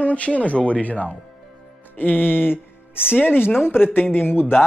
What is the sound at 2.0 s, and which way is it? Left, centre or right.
Music, left.